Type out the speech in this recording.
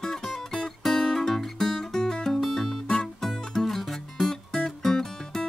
(no speech)